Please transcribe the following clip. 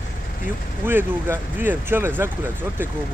I ujedu ga dvije pčele za kurac, otekao mu.